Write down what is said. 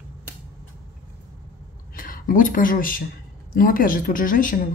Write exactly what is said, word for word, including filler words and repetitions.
Будь пожестче. Но опять же, тут же женщина.